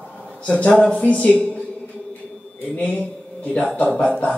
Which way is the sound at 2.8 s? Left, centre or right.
Left.